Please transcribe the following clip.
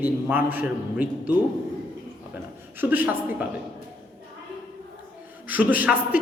দিন মানুষের মৃত্যু হবে না, শুধু শাস্তি পাবে, শুধু শাস্তি।